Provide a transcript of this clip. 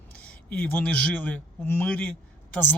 І вони жили у мирі та злагоді.